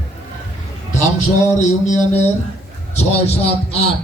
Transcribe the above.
ধামশ্বর ইউনিয়নের 6, 7, 8।